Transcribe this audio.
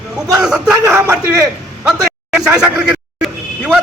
ಉಪವಾಸ ಸತ್ಯಾಗ್ರಹ ಮಾಡ್ತೀವಿ ಅಂತ ಶಾಸಕರಿಗೆ ಇವತ್ತು.